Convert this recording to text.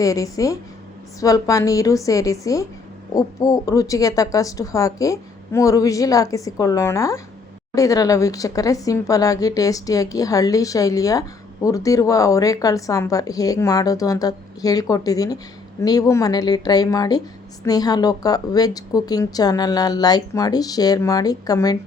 ಸೇರಿಸಿ, ಸ್ವಲ್ಪ ನೀರು ಸೇರಿಸಿ, ಉಪ್ಪು ರುಚಿಗೆ ತಕ್ಕಷ್ಟು ಹಾಕಿ 3 ವಿಜಿಲ್ ಹಾಕಿಸಿಕೊಳ್ಳೋಣ. ನೋಡಿದ್ರಲ್ಲ ವೀಕ್ಷಕರೇ, ಸಿಂಪಲಾಗಿ ಟೇಸ್ಟಿಯಾಗಿ ಹಳ್ಳಿ ಶೈಲಿಯ ಹುರಿದಿರುವ ಅವರೆಕಾಳು ಸಾಂಬಾರು ಹೇಗೆ ಮಾಡೋದು ಅಂತ ಹೇಳ್ಕೊಟ್ಟಿದ್ದೀನಿ. ನೀವು ಮನೇಲಿ ಟ್ರೈ ಮಾಡಿ. ಸ್ನೇಹಲೋಕ ವೆಜ್ ಕುಕ್ಕಿಂಗ್ ಚಾನಲ್ನ ಲೈಕ್ ಮಾಡಿ, ಶೇರ್ ಮಾಡಿ, ಕಮೆಂಟ್.